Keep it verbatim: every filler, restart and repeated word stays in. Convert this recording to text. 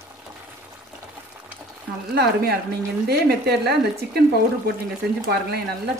நல்லா அருமையாக இருக்கும். நீங்கள் இந்த மெத்தேடில் அந்த சிக்கன் பவுட்ரு போட்டு நீங்கள் செஞ்சு பாருங்களேன், நல்லா.